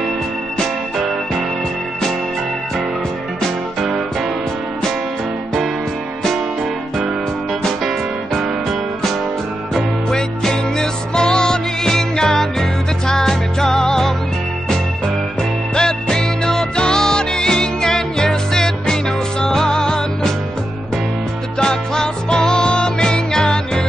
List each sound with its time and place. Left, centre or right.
10.0 s music: centre
15.7 s music: centre
21.5 s music: centre